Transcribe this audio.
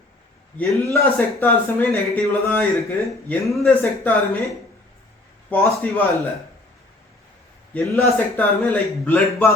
எல்லா செக்டார்ஸுமே நெகட்டிவ்ல தான் இருக்கு. எந்த செக்டாருமே பாசிட்டிவாக இல்லை. எல்லா செக்டாருமே லைக் பிளட் பாத்.